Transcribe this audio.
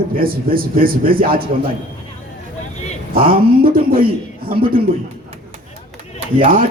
பேசி பேசி பேசி பேசி ஆட்சிக்கு வந்தாங்க. அம்புட்டும் போய் அம்புட்டும் போய்.